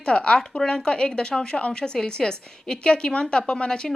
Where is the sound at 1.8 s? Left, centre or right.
Left.